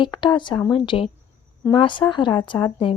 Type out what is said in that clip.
तिखटाचा म्हणजे मांसाहाराचा.